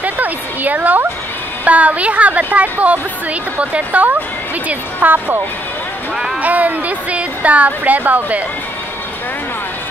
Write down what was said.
Potato is yellow, but we have a type of sweet potato which is purple. Wow. And this is the flavor of it. Very nice.